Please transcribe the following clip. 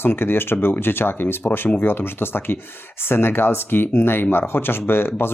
Kiedy jeszcze był dzieciakiem i sporo się mówi o tym, że to jest taki senegalski Neymar, chociażby.